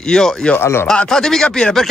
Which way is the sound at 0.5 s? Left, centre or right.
Left.